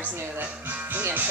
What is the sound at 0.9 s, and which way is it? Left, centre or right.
Music, right.